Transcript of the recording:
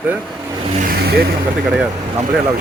கேட்கணுங்கிறது கிடையாது. நம்மளே எல்லா.